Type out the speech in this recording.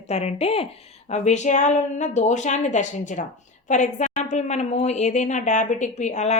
చెప్తారంటే విషయాలు ఉన్న దోషాన్ని దర్శించడం. ఫర్ ఎగ్జాంపుల్ మనము ఏదైనా డయాబెటిక్ అలా.